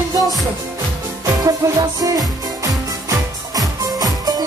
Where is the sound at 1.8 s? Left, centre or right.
Right.